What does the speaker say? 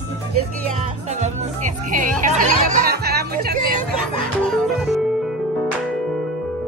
Es que ya sabemos. Es que ya salí embarazada muchas veces.